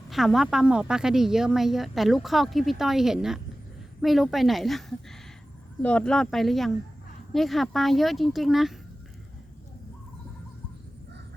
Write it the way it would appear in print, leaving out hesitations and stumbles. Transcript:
ถามว่าปลาหมอปลากระดีเยอะไหมเยอะ แต่ลูกคอกที่พี่ต้อยเห็นน่ะ ไม่รู้ไปไหนละ โหลดรอดไปหรือยัง นี่ค่ะปลาเยอะจริง ๆ นะ